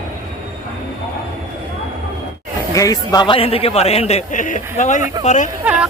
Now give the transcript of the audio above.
Guys, Bhavani എന്തൊക്കെയാ പറയണ്ട്? ഭവാനി പറ.